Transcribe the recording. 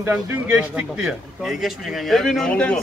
Dün geçtik diye. Niye geçmeyeceksin ya? Evin önünden.